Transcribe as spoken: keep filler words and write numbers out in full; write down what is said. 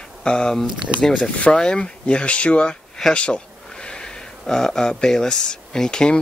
Um, his name was Ephraim Yehoshua Heschel uh, uh, Beilis, and he came.